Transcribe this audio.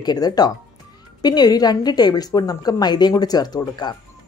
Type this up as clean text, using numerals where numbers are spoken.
കേട്ടോ. പിന്നെ ഒരു 2 ടേബിൾ സ്പൂൺ നമുക്ക് മൈദയും കൂടി ചേർത്ത് കൊടുക്കാം.